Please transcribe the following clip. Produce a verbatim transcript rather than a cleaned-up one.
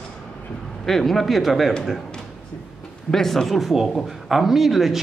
È una pietra verde messa sul fuoco a millecinquecento.